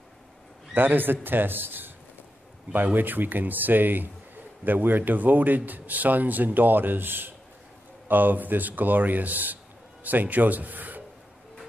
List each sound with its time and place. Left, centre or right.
0.7 s a man's voice: right